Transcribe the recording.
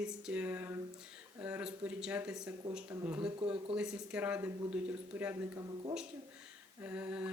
Розпоряджатися коштами, Мгм. коли сільські ради будуть розпорядниками коштів.